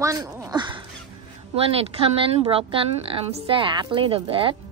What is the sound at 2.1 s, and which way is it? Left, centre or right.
A woman's voice, centre.